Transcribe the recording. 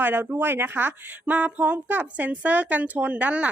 แล้วด้วยนะคะ มาพร้อมกับเซ็นเซอร์กันชนด้านหลัง